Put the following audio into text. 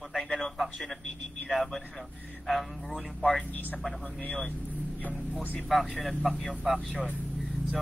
Tayong dalawang faction ng PDP Laban, ano, ang ruling party sa panahon ngayon, yung Cusi faction at Pacquiao faction. So,